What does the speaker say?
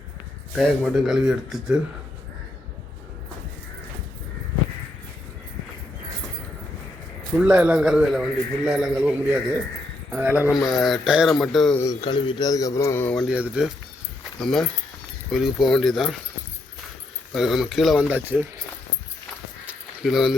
Tyre மட்டும் கழுவி எடுத்துட்டு ஃபுல்லாக எல்லாம் கழுவல, வண்டி ஃபுல்லாக எல்லாம் கழுவ முடியாது. அதனால் நம்ம டயரை மட்டும் கழுவிட்டு அதுக்கப்புறம் வண்டி எடுத்துகிட்டு நம்ம கோயிலுக்கு போக வேண்டியதுதான். நம்ம கீழே வந்தாச்சு. கீழே வந்து.